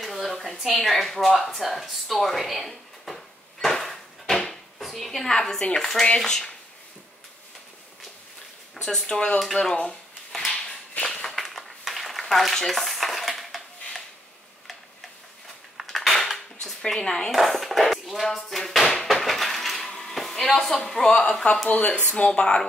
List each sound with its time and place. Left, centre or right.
0.0 s a sound: centre
0.7 s speech: centre
3.6 s a sound: centre
5.8 s speech: centre
9.0 s speech: centre
9.6 s a sound: centre
15.8 s creak: centre
16.9 s speech: centre
19.1 s crushing: centre
19.9 s speech: centre
21.6 s speech: left